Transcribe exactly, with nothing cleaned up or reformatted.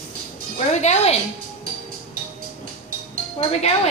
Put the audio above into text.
Where are we going? Where are we going?